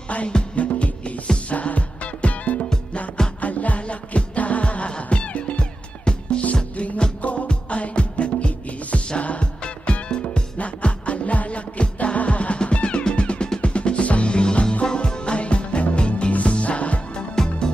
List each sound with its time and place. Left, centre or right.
0.3 s music: left
17.4 s music: centre